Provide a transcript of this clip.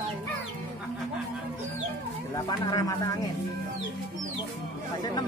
Delapan arah mata angin. Masih 6.